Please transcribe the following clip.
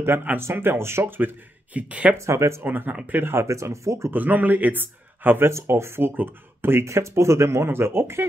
And something I was shocked with, he kept Havertz on and played Havertz on Fullkrug, because normally it's Havertz or Fullkrug, but he kept both of them on. I was like, okay,